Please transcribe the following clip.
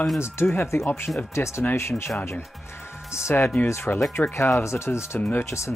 Owners do have the option of destination charging. Sad news for electric car visitors to Murchison